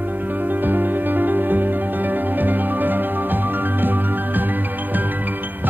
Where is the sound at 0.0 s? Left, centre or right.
Right.